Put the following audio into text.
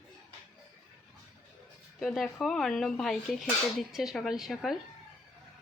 তো দেখো অর্ণব ভাইকে খেতে দিচ্ছে সকাল সকাল।